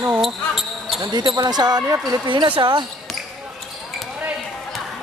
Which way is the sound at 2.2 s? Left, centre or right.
Right.